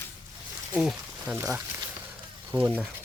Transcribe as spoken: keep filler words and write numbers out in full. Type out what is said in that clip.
อู้หันละ พูนนะ